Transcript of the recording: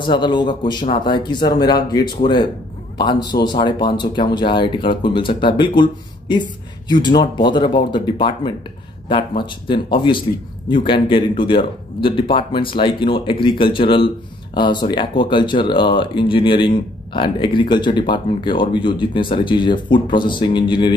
ज़्यादा लोगों का क्वेश्चन आता है कि सर मेरा गेट स्कोर है 500, 550, क्या मुझे आईआईटी खड़गपुर मिल सकता है? बिल्कुल, if you do not bother about the department that much, then obviously you can get into the departments like aquaculture engineering and agriculture department के और भी जो जितने सारे चीजें, food processing engineering.